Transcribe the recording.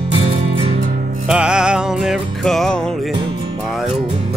I'll never call him my old